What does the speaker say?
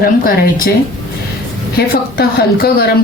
गरम करायचे. हे फक्त हलकं गरम.